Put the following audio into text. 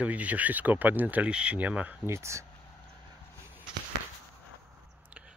Widzicie, wszystko opadnięte, liści nie ma, nic.